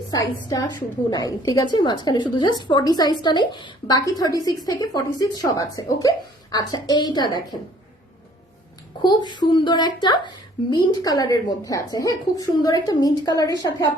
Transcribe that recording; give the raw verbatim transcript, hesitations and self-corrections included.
সাইজটা শুধু নাই, ঠিক আছে? মাঝখানে শুধু জাস্ট ফর্টি সাইজটা নেই, বাকি থার্টি সিক্স থেকে ফর্টি সিক্স সব আছে, ওকে? আচ্ছা, এইটা দেখেন, খুব সুন্দর একটা মিন্ট কালারের মধ্যে আছে। হ্যাঁ, খুব সুন্দর একটা মিন্ট কালারের সাথে।